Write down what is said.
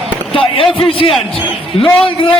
The efficient long.